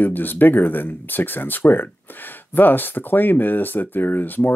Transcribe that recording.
Is bigger than 6n squared. Thus, the claim is that there is more